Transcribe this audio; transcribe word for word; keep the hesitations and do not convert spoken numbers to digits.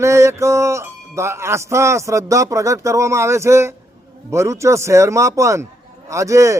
અને એક આસ્થા, શ્રદ્ધા પ્રગટ કરવામાં આવે છે. ભરૂચ શહેરમાં પણ આજે.